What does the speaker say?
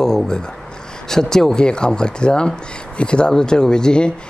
होगा, सत्य होके ये काम करते था। ये किताब तो तेरे को भेजी है।